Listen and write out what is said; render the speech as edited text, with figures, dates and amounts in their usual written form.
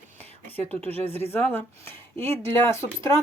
Ось я тут уже зрізала. І для субстрату.